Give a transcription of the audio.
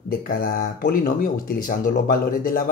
de cada polinomio utilizando los valores de la